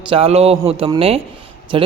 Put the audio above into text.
ચાલો હું તમને.